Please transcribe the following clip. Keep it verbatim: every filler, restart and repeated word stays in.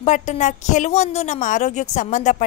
But ನಾ ಕೆಲವೊಂದು ನಮ್ಮ ಆರೋಗ್ಯಕ್ಕೆ ಸಂಬಂಧಪಟ್ಟ.